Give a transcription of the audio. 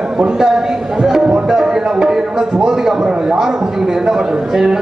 பொண்டாட்டி பொண்டாட்டி எல்லாம் ஒளியணும்னா சோதுக்கு அப்புறம் யாரை பிடிச்சிக்கிட்டு என்ன பண்றது? சரி.